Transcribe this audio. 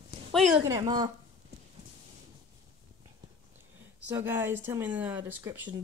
What are you looking at, Ma? So guys, tell me in the description.